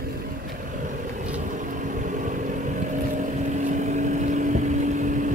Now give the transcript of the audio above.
(no speech)